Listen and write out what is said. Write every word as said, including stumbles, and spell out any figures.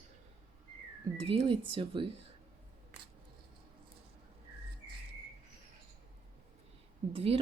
Дві лицьових, дві.